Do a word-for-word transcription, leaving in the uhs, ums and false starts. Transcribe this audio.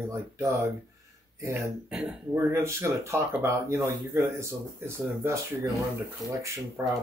Like Doug, and we're just gonna talk about, you know, you're gonna, as, a, as an investor, you're gonna run into collection problems.